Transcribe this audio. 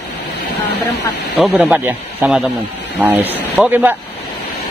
Berempat. Oh, berempat ya, sama teman. Nice. Oke, Mbak.